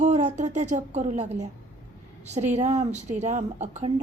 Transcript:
अहोरात्र त्या जप करू लागल्या. श्रीराम श्रीराम अखंड.